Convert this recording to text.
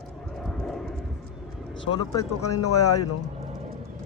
Solo flight to kanino kaya yun, oh?